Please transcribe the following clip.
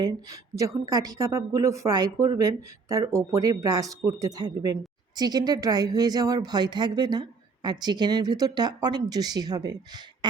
যখন কাঠি কাবাবগুলো ফ্রাই করবেন তার ওপরে ব্রাশ করতে থাকবেন, চিকেনটা ড্রাই হয়ে যাওয়ার ভয় থাকবে না, আর চিকেনের ভেতরটা অনেক জুসি হবে।